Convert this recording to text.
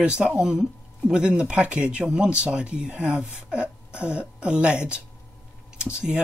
Is that within the package, on one side you have a LED, so you